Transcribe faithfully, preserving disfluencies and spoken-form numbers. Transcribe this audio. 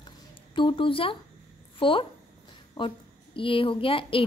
To to ज़ा four और ये हो गया एट।